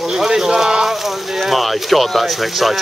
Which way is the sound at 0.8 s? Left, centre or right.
Centre.